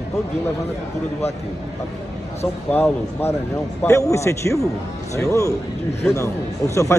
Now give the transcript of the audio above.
Todinho levando a cultura do vaqueiro. São Paulo, Maranhão, Pará. Tem algum incentivo, senhor? De jeito nenhum. Ou o senhor faz